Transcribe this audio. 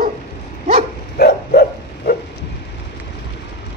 (no speech)